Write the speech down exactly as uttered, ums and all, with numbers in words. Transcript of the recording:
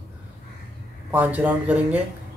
पांच राउंड करेंगे।